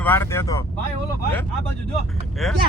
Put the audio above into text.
વાર દેતો. ભાઈ, ઓલો ભાઈ આ બાજુ જો. હે?